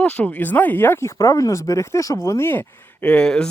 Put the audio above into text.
І знає, як їх правильно зберегти, щоб вони.